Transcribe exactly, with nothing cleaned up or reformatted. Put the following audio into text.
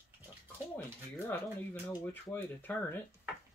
A coin here. I don't even know which way to turn it.